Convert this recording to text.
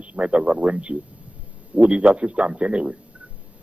Met as at Wednesday, with his assistants anyway.